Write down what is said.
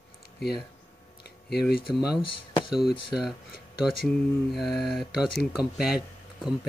Yeah, here is the mouse. So it's touching compatible.